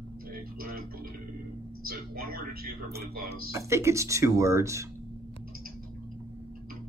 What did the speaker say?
Lakewood Blue. Is it one word or two for Blue Claws? I think it's two words.